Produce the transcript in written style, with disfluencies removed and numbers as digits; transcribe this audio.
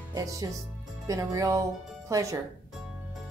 It's just been a real pleasure.